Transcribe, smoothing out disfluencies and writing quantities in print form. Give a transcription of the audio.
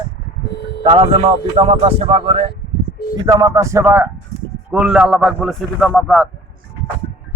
তারা যেন পিতামাতার সেবা করে। পিতামাতার সেবা করলে আল্লাহ পাক বলেছে পিতামাতার।